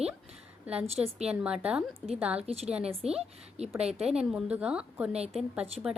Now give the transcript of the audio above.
Lunch recipe అనమాట. ఇది దాల్ కిచిడి అనేసి. ఇప్పుడైతే నేను ముందుగా కొన్ని అయితే పచ్చి.